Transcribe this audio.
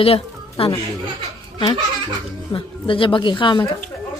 เดี๋ยวตันอ่ะ ฮะ มาเดี๋ยวจะมากินข้าวไหมกะ